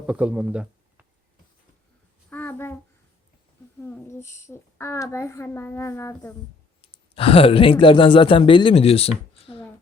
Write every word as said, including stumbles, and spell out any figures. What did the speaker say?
Bakalım onu da. Aa ben hı, yeşil. Aa ben hemen anladım. Renklerden zaten belli mi diyorsun? Evet.